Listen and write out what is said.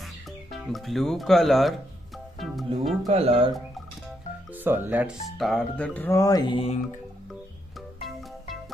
Blue color, blue color. So let's start the drawing.